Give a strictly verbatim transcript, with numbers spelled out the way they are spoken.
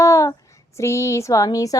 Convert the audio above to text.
Shri Swami.